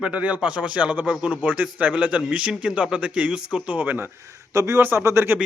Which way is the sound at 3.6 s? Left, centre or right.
Right.